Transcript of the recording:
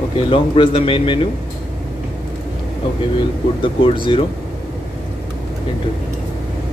Okay, long press the main menu. Okay, we will put the code 0, enter.